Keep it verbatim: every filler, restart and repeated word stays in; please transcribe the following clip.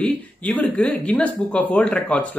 இவருக்கு Guinness book of world ரெக்கார்ட்ஸ்ல.